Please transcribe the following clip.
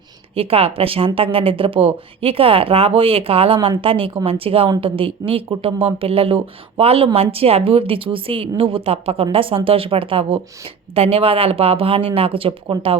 ఇక ప్రశాంతంగా నిద్రపో. ఇక రాబోయే కాలం అంతా నీకు మంచిగా ఉంటుంది. నీ కుటుంబం, పిల్లలు వాళ్ళు మంచి అభివృద్ధి చూసి నువ్వు తప్పకుండా సంతోషపడతావు. ధన్యవాదాలు బాబా అని నాకు చెప్పుకుంటావు.